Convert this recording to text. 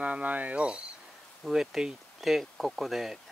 苗を植えていって、ここで。